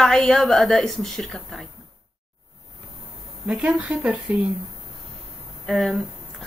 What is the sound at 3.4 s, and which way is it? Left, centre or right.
Speech, centre.